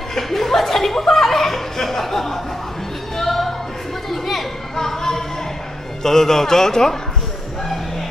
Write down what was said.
你不讲你不怕咩？什么在里面？走走走走走。